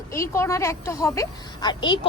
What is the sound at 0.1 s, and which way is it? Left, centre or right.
A woman's voice, centre.